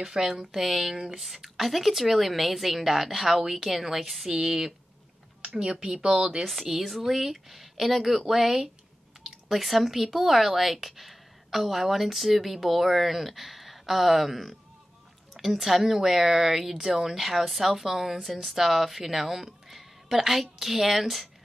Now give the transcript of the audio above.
Different things. I think it's really amazing that how we can like see new people this easily in a good way. Like some people are like, "Oh, I wanted to be born in time where you don't have cell phones and stuff." But I can't.